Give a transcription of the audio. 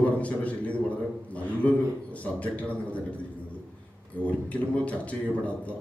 പറഞ്ഞ ഷെല്ലി, ഇത് വളരെ നല്ലൊരു സബ്ജക്റ്റാണ് നിങ്ങൾ തിരഞ്ഞെടുത്തിരിക്കുന്നത്. ഒരിക്കലും ചർച്ച ചെയ്യപ്പെടാത്ത.